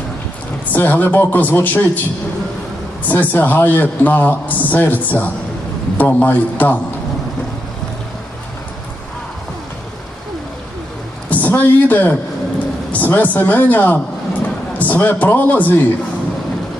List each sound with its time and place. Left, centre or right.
0.7 s a man's voice: left
11.2 s a sound: left
12.9 s a man's voice: left